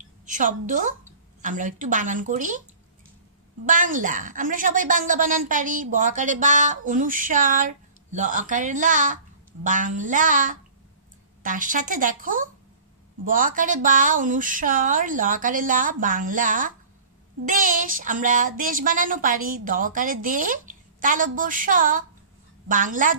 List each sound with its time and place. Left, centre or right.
0.2 s a woman's voice: right
3.6 s a woman's voice: right